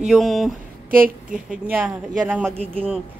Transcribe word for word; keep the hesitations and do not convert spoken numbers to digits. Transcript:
Yung cake niya, yan ang magiging.